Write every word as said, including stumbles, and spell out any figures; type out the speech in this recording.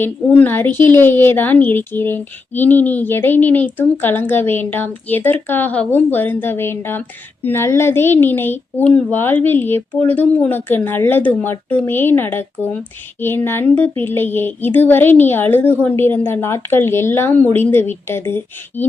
உன் அருகிலேயேதான் இருக்கிறேன். இனி நீ எதை நினைத்தும் கலங்க வேண்டாம், எதற்காகவும் வருந்த வேண்டாம். நல்லதே நினை. உன் வாழ்வில் எப்பொழுதும் உனக்கு நல்லது மட்டுமே நடக்கும். என் அன்பு பிள்ளையே, இதுவரை நீ அழுது கொண்டிருந்த நாட்கள் எல்லாம் முடிந்துவிட்டது.